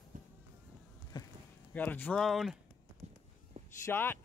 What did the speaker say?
Got a drone shot.